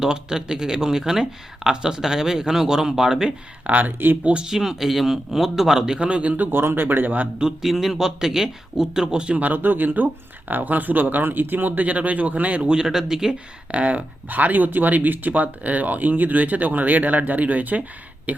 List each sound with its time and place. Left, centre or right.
0.0 s speech: centre
3.7 s speech: right
4.2 s speech: right
4.4 s speech: centre
6.0 s speech: right
6.5 s a man's voice: right
7.3 s speech: centre
9.4 s speech: right
12.7 s speech: centre
13.7 s speech: right